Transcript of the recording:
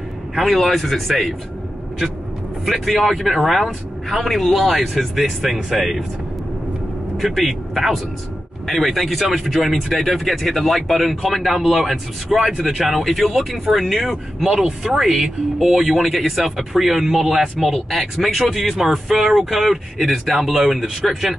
How many lives has it saved? Just flip the argument around. How many lives has this thing saved? Could be thousands. Anyway, thank you so much for joining me today. Don't forget to hit the like button, comment down below, and subscribe to the channel. If you're looking for a new Model 3, or you want to get yourself a pre-owned Model S, Model X, make sure to use my referral code. It is down below in the description.